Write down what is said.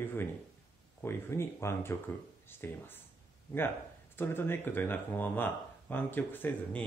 こういうふうに湾曲していますが、ストレートネックというのはこのまま湾曲せずに。